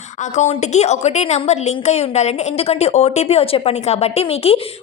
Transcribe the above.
అకౌంట్కి ఒకటే number link అయి ఉండాలండి. ఎందుకంటే ఓటీపీ వచ్చే పని కాబట్టి మీకు.